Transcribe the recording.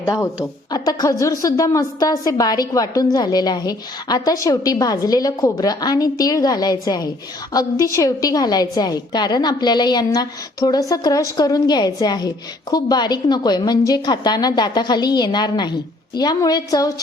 होतो. आता खजूर सुद्धा मस्त असे बारीक वाटून झालेलं आहे. आता शेवटी भाजलेलं खोबरं आणि तीळ घालायचे आहे. अगदी शेवटी घालायचे आहे, कारण आपल्याला यांना थोडंसं क्रश करून घ्यायचे आहे. खूप बारीक नकोय, म्हणजे खाताना दाताखाली येणार नाही. यामुळे चव.